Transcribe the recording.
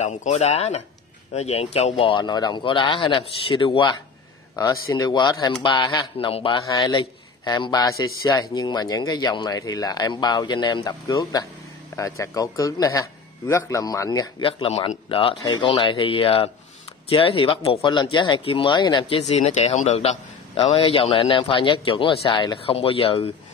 Đồng cối đá nè, nó dạng châu bò nội đồng cối đá ha anh em, Shindaiwa ở Shindaiwa 23 ha, nòng 32 ly, 23 cc. Nhưng mà những cái dòng này thì là em bao cho anh em đập cước nè, chặt cổ cứng nè ha, rất là mạnh nha, rất là mạnh. Đó thì con này thì chế thì bắt buộc phải lên chế hai kim mới anh em, chế zin nó chạy không được đâu. Đó, mấy cái dòng này anh em pha nhớt chuẩn là xài là không bao giờ.